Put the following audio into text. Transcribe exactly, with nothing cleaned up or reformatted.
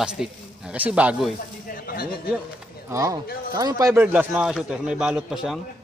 Plastic. Ah, kasi bago eh. Ayun, yun. Oo. Saka yung fiberglass mga shooter, may balot pa siyang.